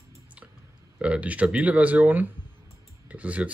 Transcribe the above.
Die stabile Version, das ist jetzt